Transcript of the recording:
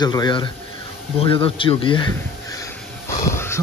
चल रहा है यार, बहुत ज़्यादा ऊंची हो गई है।